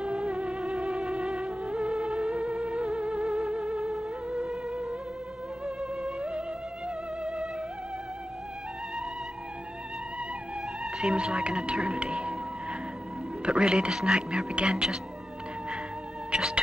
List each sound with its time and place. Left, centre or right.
0.0 s music: right
10.8 s speech: centre
13.5 s speech: right
16.3 s speech: right